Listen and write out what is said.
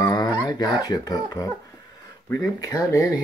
I got you, pup pup. We didn't come in